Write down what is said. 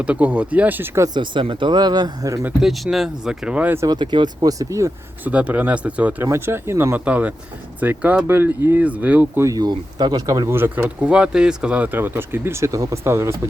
Такого от ящичка, це все металеве, герметичне, закривається в такий от спосіб. І сюди перенесли цього тримача і намотали цей кабель із вилкою. Також кабель був вже короткуватий, сказали, треба трошки більше, того поставили розподільник.